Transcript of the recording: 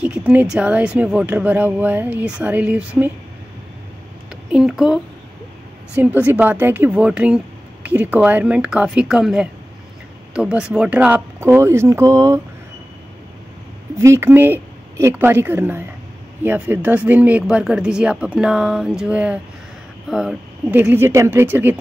कि कितने ज़्यादा इसमें वाटर भरा हुआ है ये सारे लीव्स में। तो इनको सिंपल सी बात है कि वाटरिंग की रिक्वायरमेंट काफ़ी कम है। तो बस वाटर आपको इनको वीक में एक बार ही करना है या फिर 10 दिन में एक बार कर दीजिए। आप अपना जो है देख लीजिए टेम्परेचर कितना।